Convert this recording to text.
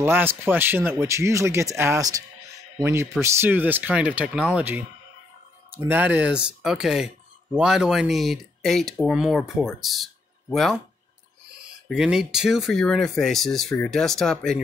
Last question that which usually gets asked when you pursue this kind of technology, and that is, okay, why do I need 8 or more ports? Well, you're going to need 2 for your interfaces, for your desktop and